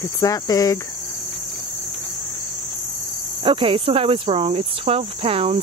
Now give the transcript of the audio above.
It's that big. Okay, so I was wrong. It's 12 pounds.